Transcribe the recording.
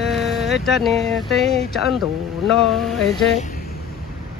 Rab niag teb tshav ntuj no es ntshe.